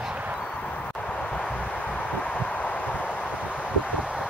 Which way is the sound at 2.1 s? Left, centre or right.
Left.